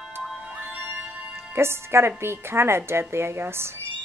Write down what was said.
Guess it's gotta be kind of deadly, I guess.